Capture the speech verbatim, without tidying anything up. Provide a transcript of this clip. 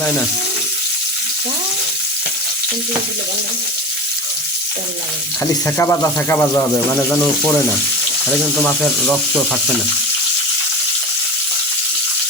যায় না। কিন্তু দিলে ভালো তেল লাগে। খালি সেকা বাজা সেকা বাজা হবে, মানে যেন পড়ে না, তাহলে কিন্তু মাছের রক্ত থাকবে না।